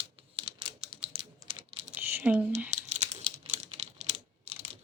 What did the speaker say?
Şöyle.